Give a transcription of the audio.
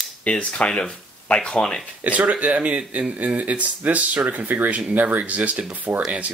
is kind of iconic. It's sort of, I mean, it's this sort of configuration never existed before Anssi